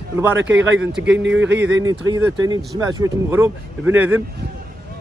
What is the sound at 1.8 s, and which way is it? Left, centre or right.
A man's voice, centre.